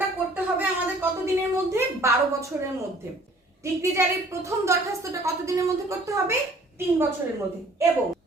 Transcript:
করতে হবে আমাদের কতদিনের মধ্যে? 12 বছরের মধ্যে। ডিক্রি জারির প্রথম দরখাস্তটা কতদিনের মধ্যে করতে হবে? 3 বছরের মধ্যে। এবং